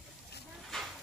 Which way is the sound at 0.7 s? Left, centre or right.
Centre.